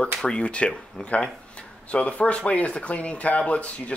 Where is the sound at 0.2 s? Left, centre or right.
Left.